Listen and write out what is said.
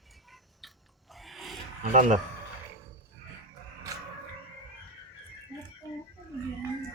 টান দাও।